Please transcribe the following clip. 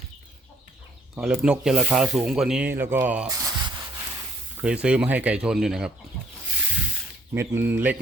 ข้าวเล็บนกจะราคาสูงกว่านี้ แล้วก็ เคยซื้อมาให้ไก่ชนอยู่นะครับ เม็ดมันเล็ก